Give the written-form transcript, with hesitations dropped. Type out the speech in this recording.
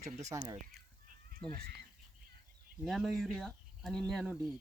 शब्द सांगावे. नमस्कार. नॅनो युरिया आणि नॅनो DAP.